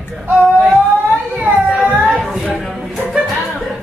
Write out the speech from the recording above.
Oh, yeah!